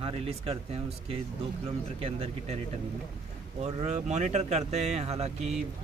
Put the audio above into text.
Release करते हैं उसके 2 किलोमीटर के अंदर की टेरिटरी में और मॉनिटर करते हैं। हालांकि।